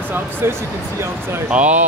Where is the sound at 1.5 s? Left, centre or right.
Centre.